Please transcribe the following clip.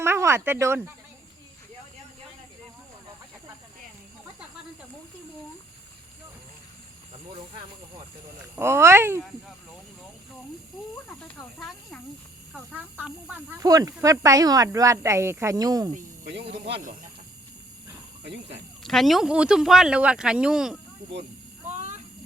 มาหอดแต่โดน มาจากบ้านตั้งแต่โมง4 โมง โอ้ย หลงพูดน่ะไปเขาทางอหย่างเขาทางตามหมู่บ้านทาง พุ่นเพิ่นไปหอดวัดไอ้ขะยุง ขยุงอุทุมพรบ่ขยุงใส่ ขะยุงอุทุมพรหรือว่าขะยุง อุบล บ่